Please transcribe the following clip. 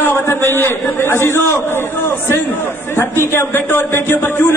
वतन नहीं है। अजीजों, सिंध धरती के हम बेटों और बेटियों पर क्यों?